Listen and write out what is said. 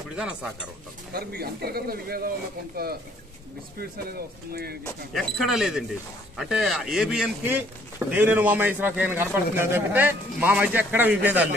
నా సహకారం ఉంటుంది. సార్, మీ అంతర్గత విభేదాల కొంత డిస్ప్యూట్స్ అనేది వస్తున్నాయి. ఎక్కడా లేదండి. అంటే ఏబిఎన్కి దేవినేని ఉమామహేశ్వరరావుకి కనపడుతుంది తప్పితే మా మధ్య ఎక్కడ విభేదాలు లేవు.